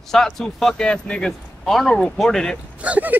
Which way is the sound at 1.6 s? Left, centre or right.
Centre.